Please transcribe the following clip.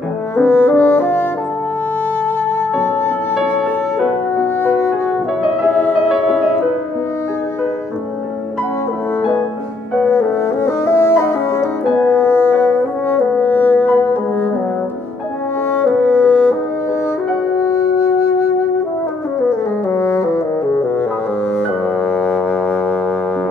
(no speech)